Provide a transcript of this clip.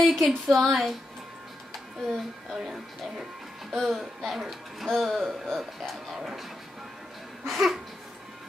I can fly. Oh no, that hurt. Oh, that hurt. Oh my god, that hurt.